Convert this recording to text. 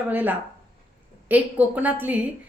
वेळेला एक कोकणातली.